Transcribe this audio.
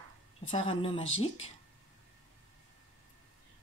Je vais faire un nœud magique.